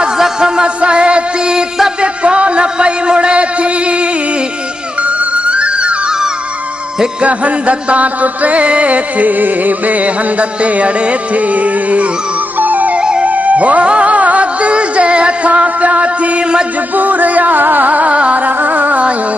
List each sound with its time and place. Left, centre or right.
0.4 s music: right
2.0 s a sound: right
5.0 s music: right
7.2 s music: right
12.9 s music: right
13.2 s music: right
16.9 s carnatic music: right
18.4 s carnatic music: right